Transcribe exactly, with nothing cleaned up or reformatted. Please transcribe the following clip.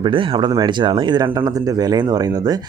ഇവിടെ അവിടെ നിന്ന് മേടിച്ചതാണ്. ഇത് രണ്ടെണ്ണത്തിന്റെ വിലയെന്ന് പറയുന്നത്.